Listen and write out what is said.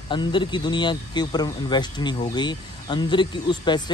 अंदर की दुनिया के ऊपर इन्वेस्ट नहीं हो गई, अंदर की उस पैसे।